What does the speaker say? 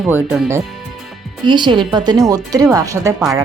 പോയിട്ടുണ്ട്. ഈ ശില്പത്തിന് ഒത്തിരി വർഷത്തെ.